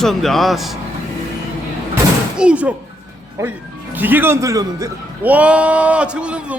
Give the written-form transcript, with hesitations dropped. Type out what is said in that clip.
쳤는데 아씨. 오우 저 아니 기계가 흔들렸는데. 와, 최고 점수.